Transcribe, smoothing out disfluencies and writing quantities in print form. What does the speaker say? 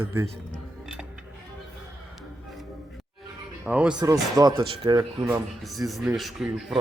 Сидить. А ось роздаточка, яку нам зі знижкою.